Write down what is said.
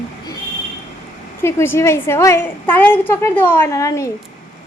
কি খুশি পাইছে। ওই, তারে চকলেট দেওয়া হয় না, নানি?